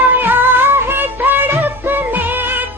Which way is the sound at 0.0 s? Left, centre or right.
Right.